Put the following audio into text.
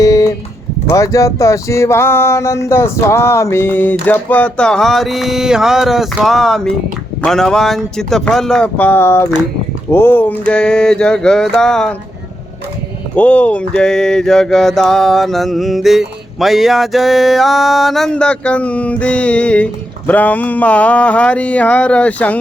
भजत शिवानंद स्वामी, जपत हरि हर स्वामी, मनवांछित फल पावी. ओम जय जगदान, ओम जय जगदानंदी, मैया जय आनंद कंदी, ब्रह्मा हरिहर.